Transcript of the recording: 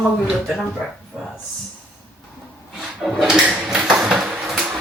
Magluluto ng breakfast.